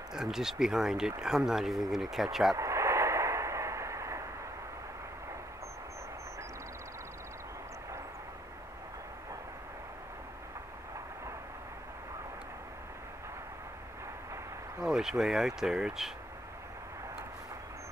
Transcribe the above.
I'm just behind it. I'm not even going to catch up. Oh, it's way out there. It's